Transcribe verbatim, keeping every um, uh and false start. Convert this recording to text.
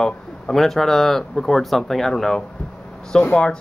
I'm gonna try to record something, I don't know. So far.